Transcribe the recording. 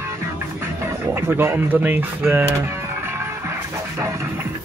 What have I got underneath there?